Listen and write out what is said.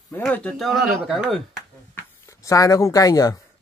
Mấy ơi, cho nó được cái rồi. Sai nó không cay nhỉ?